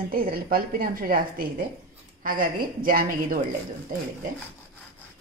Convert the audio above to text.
ಮತ್ತು ಇದರಲ್ಲಿ ಪಲ್ಪಿನ ಅಂಶ ಜಾಸ್ತಿ ಇದೆ, ಹಾಗಾಗಿ ಜಾಮಿಗೆ ಇದು ಒಳ್ಳೆಯದು ಅಂತ ಹೇಳಿದ್ದೆ.